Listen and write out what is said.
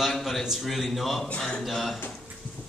But it's really not, and.